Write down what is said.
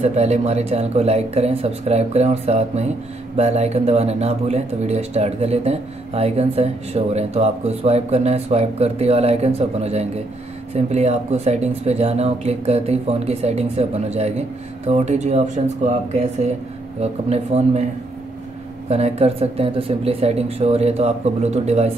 से पहले हमारे चैनल को लाइक करें, सब्सक्राइब करें और साथ में ही बेल आइकन दबाना ना भूलें। तो वीडियो स्टार्ट कर लेते हैं। आइकन्स हैं शो हो रहे हैं तो आपको स्वाइप करना है। स्वाइप करते ही वाला आइकन्स ओपन हो जाएंगे। सिंपली आपको सेटिंग्स पे जाना और क्लिक करते ही फ़ोन की सेटिंग्स ओपन हो जाएगी। तो OTG options को आप कैसे अपने फ़ोन में कनेक्ट कर सकते हैं, तो simply setting show हो रही है तो आपको ब्लूटूथ डिवाइस।